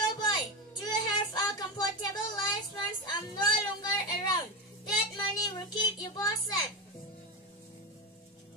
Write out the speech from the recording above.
Boy, to have a comfortable life once I'm no longer around. That money will keep you both safe.